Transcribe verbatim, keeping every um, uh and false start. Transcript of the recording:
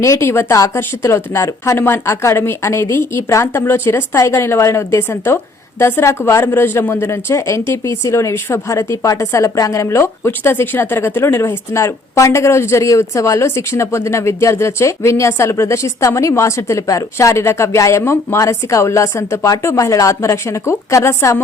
నేటి యువత ఆకర్షితులవుతున్నారు. హనుమాన్ అకాడమీ అనేది ఈ ప్రాంతంలో చిరస్థాయిగా నిలవాలనే ఉద్దేశంతో దసరాకు వారం రోజుల ముందు నుంచే ఎన్టీపీసీలోని విశ్వభారతి పాఠశాల ప్రాంగణంలో ఉచిత శిక్షణ తరగతులు నిర్వహిస్తున్నారు. పండగ రోజు జరిగే ఉత్సవాల్లో శిక్షణ పొందిన విద్యార్థులచే విన్యాసాలు ప్రదర్శిస్తామని మాస్టర్ తెలిపారు. శారీరక వ్యాయామం, మానసిక ఉల్లాసంతో పాటు మహిళల ఆత్మరక్షణకు కర్రసాము.